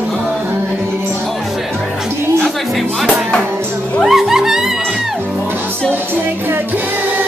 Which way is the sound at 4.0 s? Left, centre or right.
Centre.